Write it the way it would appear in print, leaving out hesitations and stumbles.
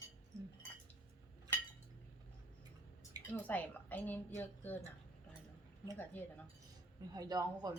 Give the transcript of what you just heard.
หนูใส่ไอ้นี่เยอะเกินอ่ะอะไรเนาะมะเขือเทศอะเนาะ มีหอยดองทุกคน